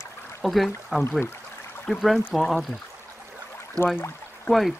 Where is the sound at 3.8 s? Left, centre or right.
Right.